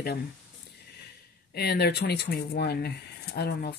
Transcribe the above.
Them. And they're 2021. I don't know if